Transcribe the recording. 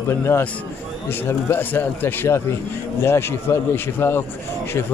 الناس اذهب البأس أنت الشافي، لا شفاء إلا شفاؤك شفاء.